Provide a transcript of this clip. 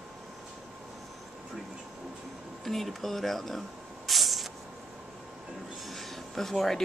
I need to pull it out though before I do.